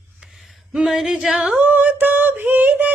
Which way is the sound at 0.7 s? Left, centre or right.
Centre.